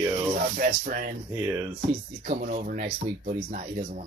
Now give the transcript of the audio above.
He's our best friend. He is. He's coming over next week, but he's not. He doesn't want